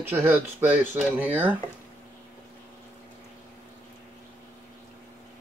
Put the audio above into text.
Inch of headspace in here.